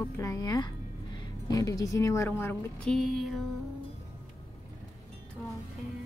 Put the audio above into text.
Lah ya. Ini ada di sini warung-warung kecil. Oke.